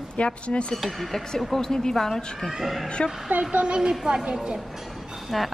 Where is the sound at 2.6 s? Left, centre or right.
Centre.